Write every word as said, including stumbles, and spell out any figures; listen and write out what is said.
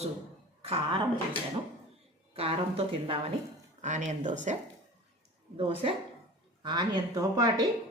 కారం చేశాను, కారంతో తిందామని ఆనియన్ దోశ. దోశ ఆనియన్తో పాటు.